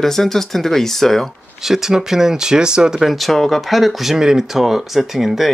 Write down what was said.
센터 스탠드가 있어요. 시트 높이는 GS 어드벤처가 890mm 세팅인데